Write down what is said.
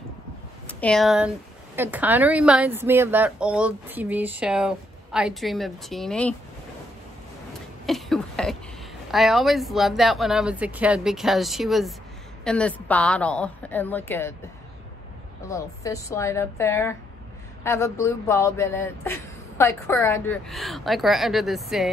And it kind of reminds me of that old TV show, I Dream of Jeannie. Anyway, I always loved that when I was a kid because she was in this bottle. And look at a little fish light up there. I have a blue bulb in it, like we're under the sea.